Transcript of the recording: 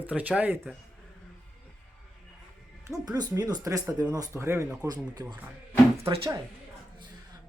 Втрачаєте, ну, плюс-мінус 390 гривень на кожному кілограмі. Втрачаєте.